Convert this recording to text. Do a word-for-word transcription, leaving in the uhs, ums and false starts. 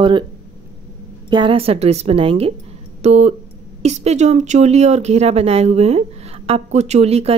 और प्यारा सा ड्रेस बनाएंगे। तो इस पे जो हम चोली और घेरा बनाए हुए हैं, आपको चोली का